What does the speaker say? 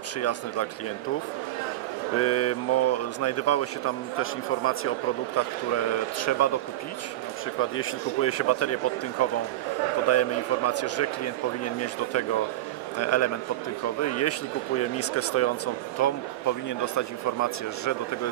Przyjazny dla klientów. Znajdowały się tam też informacje o produktach, które trzeba dokupić. Na przykład jeśli kupuje się baterię podtynkową, to dajemy informację, że klient powinien mieć do tego element podtynkowy. Jeśli kupuje miskę stojącą, to powinien dostać informację, że do tego